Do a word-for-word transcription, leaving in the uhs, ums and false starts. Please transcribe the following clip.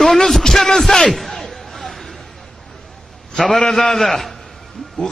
یونس کښېنستی. خبره دا ده.